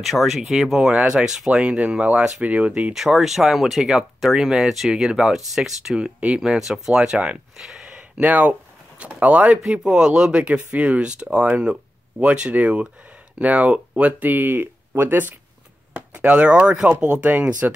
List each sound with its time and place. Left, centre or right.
0.0 s speech: centre
2.9 s speech: centre
8.2 s speech: right